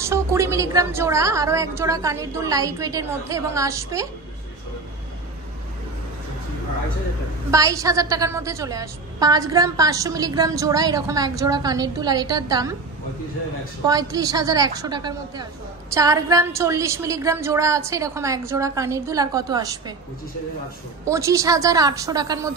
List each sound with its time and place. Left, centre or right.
0.0 s a woman's voice: centre
7.5 s a woman's voice: centre
13.8 s a woman's voice: centre
21.0 s a woman's voice: centre